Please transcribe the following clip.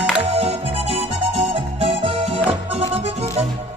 (no speech)